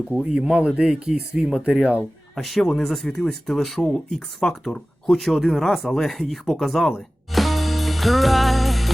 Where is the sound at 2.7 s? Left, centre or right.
Centre.